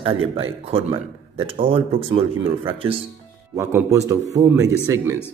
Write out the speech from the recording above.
Earlier by Codman that all proximal humeral fractures were composed of four major segments.